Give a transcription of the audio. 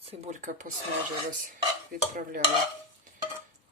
Цибулька посмажилась, відправляю.